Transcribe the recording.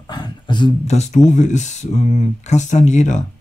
Also das Doofe ist, Castaneda.